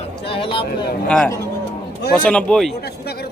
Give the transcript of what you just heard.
হ্যাঁ, 95।